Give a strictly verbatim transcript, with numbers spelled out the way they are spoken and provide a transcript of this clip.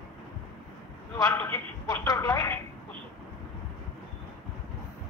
You want to give poster light, push it.